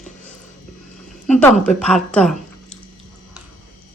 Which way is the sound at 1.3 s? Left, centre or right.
Centre.